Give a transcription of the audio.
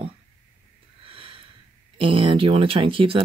And you want to try and keep that